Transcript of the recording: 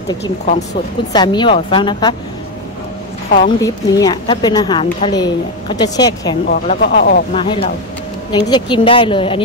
จะกินของสดคุณสามีบอกให้ฟังนะคะ ของดิบนี้ถ้าเป็นอาหารทะเลเนี่ยเขาจะแช่แข็งออกแล้วก็เอาออกมาให้เรา อย่างที่จะกินได้เลยอันนี้